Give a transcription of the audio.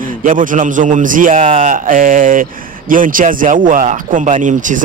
Japo tunamzungumzia Jean Charles Ahoua kwamba ni mchezaji.